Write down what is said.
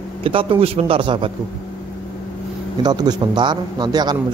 Kita tunggu sebentar sahabatku. Kita tunggu sebentar, nanti akan muncul.